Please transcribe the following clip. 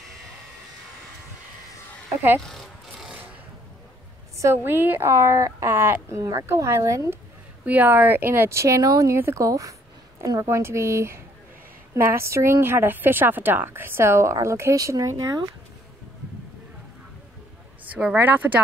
Okay. So we are at Marco Island. We are in a channel near the Gulf, and we're going to be mastering how to fish off a dock. So our location right now, so we're right off a dock.